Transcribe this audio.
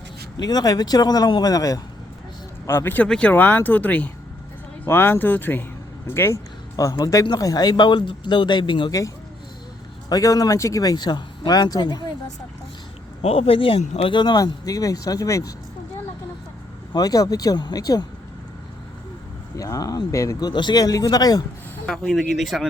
Ligo na kayo. Picture ako na lang muna kayo. Oh, picture, picture. 1, 2, 3. 1, 2, 3. Okay? Oh, mag-dive na kayo. Ay, bawal daw diving, okay? O, ikaw naman, Chicky Babes. Oh, 1, 2, Pwede ko ibasa to. Oo, pwede yan. O, ikaw naman, Chicky Babes. Chicky Babes. Hindi na kinapa. O, ikaw, picture, picture. Yan, very good. O, sige, ligo na kayo. Ako yung naghintay sa kanila.